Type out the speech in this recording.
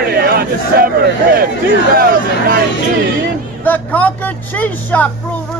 On December 5th, 2019, the Concord Cheese Shop will